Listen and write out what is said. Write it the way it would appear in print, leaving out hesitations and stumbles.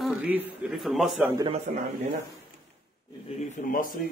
الريف المصري عندنا مثلا عامل هنا الريف المصري.